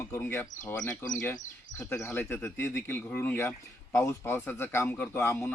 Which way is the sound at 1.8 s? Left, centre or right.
Left.